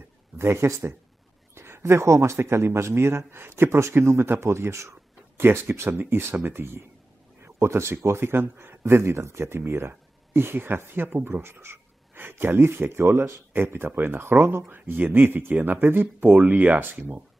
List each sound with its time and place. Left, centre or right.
0.4 s speech: right
7.4 s speech: right